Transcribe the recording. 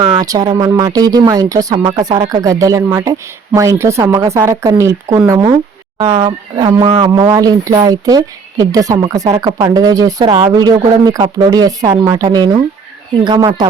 ఆచారం అనమాట. ఇది మా ఇంట్లో సమ్మక్క సారక్క గద్దెలు అనమాట. మా ఇంట్లో సమ్మక్క సారక్క నిలుపుకున్నాము. మా అమ్మ వాళ్ళ ఇంట్లో అయితే పెద్ద సమ్మక్క సారక్క పండుగ చేస్తారు. ఆ వీడియో కూడా మీకు అప్లోడ్ చేస్తాను అనమాట నేను. ఇంకా మా